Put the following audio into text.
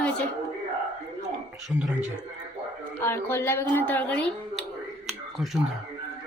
হয়েছে? সুন্দর হয়েছে। আর করলা বেগুনের তরকারি? খুব সুন্দর।